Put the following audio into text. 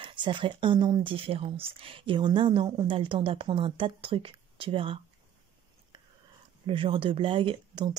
Ça ferait un an de différence. Et en un an, on a le temps d'apprendre un tas de trucs, tu verras. Le genre de blague dont